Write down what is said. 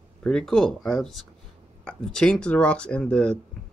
Pretty cool. Chained to the Rocks and the